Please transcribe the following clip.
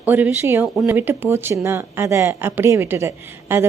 ஒரு விஷயம் உன்னை விட்டு போச்சுன்னா அதை அப்படியே விட்டுடு. அதை.